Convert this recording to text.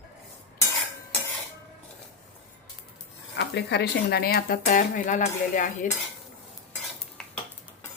आपले खारे शेंगदाणे आता तयार व्हायला लागलेले आहेत.